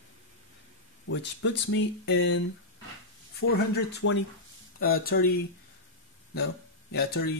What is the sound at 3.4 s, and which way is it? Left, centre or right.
Speech, left.